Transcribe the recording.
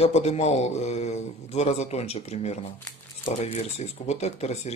Я поднимал в два раза тоньше примерно старой версии скубатектора.